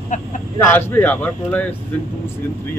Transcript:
এটা আসবে আবার প্রলয় সিজন 2, সিজন 3।